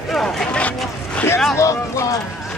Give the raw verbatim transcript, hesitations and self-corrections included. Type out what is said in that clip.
Kids love clowns.